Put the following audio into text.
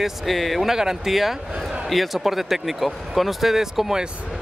Es una garantía y el soporte técnico. Con ustedes, ¿cómo es?